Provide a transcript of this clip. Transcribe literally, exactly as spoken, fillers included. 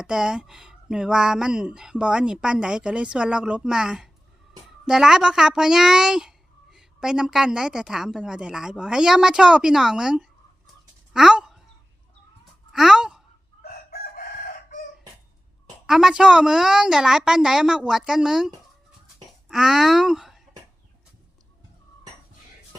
แต่หน่วยว่ามันบ่อันนี้ปานใดก็เลยส่วนลอกลบมา ได้หลายบ่ครับพ่อใหญ่ ไปนำกันได้แต่ถามเพิ่นว่าได้หลายบ่ให้อยามาโชว์พี่น้องมึง เอา เอา เอามาโชว์มึงได้หลายปานใดเอามาอวดกันมึง เอา